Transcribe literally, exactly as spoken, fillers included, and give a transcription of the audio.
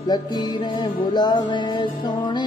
लकीरें बुलावे सोने।